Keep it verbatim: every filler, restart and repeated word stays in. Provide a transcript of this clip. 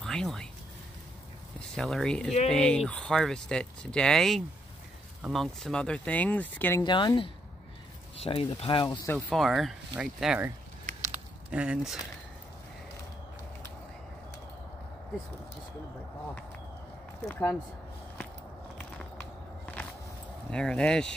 Finally, the celery is being Yay! harvested today, amongst some other things getting done. Show you the pile so far, right there. And this one's just gonna break off. Here it comes. There it is.